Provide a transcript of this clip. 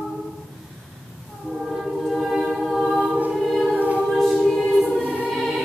Under the willow she's